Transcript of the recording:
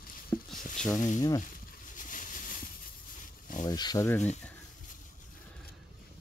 Sad ćemo mi njime. Ovaj šareni.